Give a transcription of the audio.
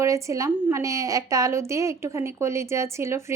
করেছিলাম, মানে একটা আলু দিয়ে একটুখানি কলিজা ছিল।